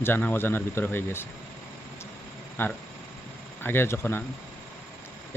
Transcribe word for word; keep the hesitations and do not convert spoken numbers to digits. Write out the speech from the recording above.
জানা অজানার ভিতরে হয়ে গেছে। আর আগে যখন।